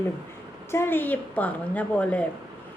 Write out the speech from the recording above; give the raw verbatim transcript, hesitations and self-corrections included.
ചളി പറഞ്ഞ പോലെ.